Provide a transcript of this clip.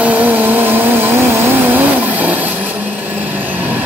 (no speech)